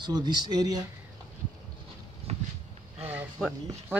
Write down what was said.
So this area from here.